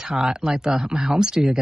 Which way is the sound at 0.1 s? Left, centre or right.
Right.